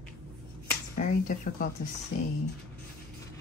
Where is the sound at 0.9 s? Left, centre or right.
Left.